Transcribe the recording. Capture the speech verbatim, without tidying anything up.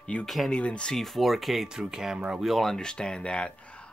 You can't even see four K through camera. We all understand that.